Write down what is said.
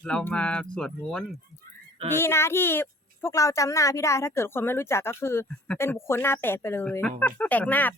เรามาสวดมนต์ ดีนะที่พวกเราจำหน้าพี่ได้ ถ้าเกิดคนไม่รู้จักก็คือ เป็นบุคคลหน้าแปลกไปเลย แปลกหน้า